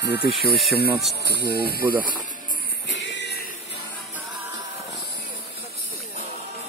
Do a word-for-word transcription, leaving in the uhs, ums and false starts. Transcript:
две тысячи восемнадцатого года.